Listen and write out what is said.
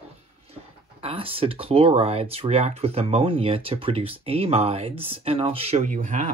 Acid chlorides react with ammonia to produce amides, and I'll show you how.